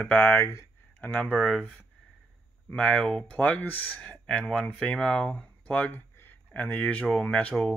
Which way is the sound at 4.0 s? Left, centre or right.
Centre.